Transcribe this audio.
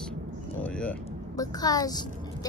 Oh yeah. Because.